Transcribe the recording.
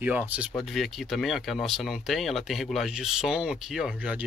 E ó, vocês podem ver aqui também, ó, que a nossa não tem, ela tem regulagem de som aqui, ó, já.